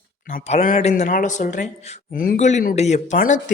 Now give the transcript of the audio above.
நான் பலனடைந்தனால சொல்கிறேன், உங்களினுடைய பணத்தை.